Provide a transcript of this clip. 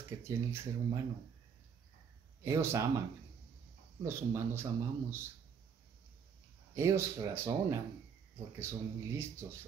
Que tiene el ser humano. Ellos aman, los humanos amamos. Ellos razonan porque son muy listos.